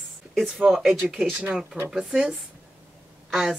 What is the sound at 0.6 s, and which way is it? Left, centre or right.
Speech, right.